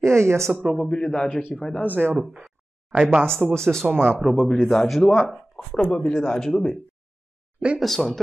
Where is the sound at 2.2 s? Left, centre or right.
Centre.